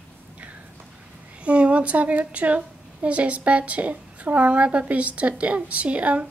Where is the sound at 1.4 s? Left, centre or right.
Right.